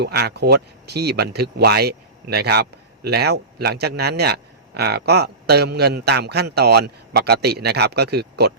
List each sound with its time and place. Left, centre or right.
0.0 s speech: right